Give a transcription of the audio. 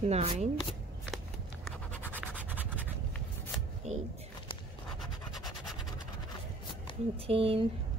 9, 8, 19.